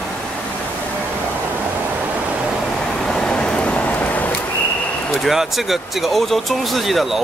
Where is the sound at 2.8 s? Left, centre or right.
Centre; by 4.4 s left.